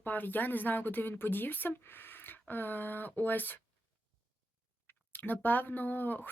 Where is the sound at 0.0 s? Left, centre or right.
Left.